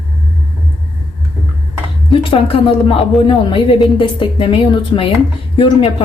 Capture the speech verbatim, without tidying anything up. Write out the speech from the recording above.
Lütfen kanalıma abone olmayı ve beni desteklemeyi unutmayın. Yorum yapar.